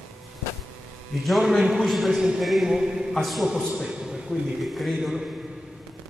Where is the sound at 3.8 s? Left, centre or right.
Centre.